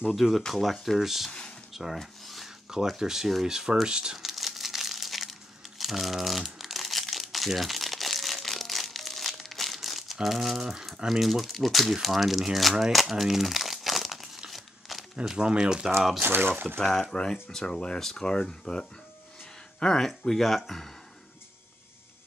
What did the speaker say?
We'll do the collectors. Sorry. Collector series first. Yeah. I mean, what could you find in here, right? I mean, there's Romeo Doubs right off the bat, right? It's our last card, but all right, we got